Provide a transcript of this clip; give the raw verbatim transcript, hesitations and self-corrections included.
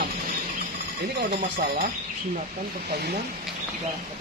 Ini kalau ada masalah, sunatan, perkawinan, kita.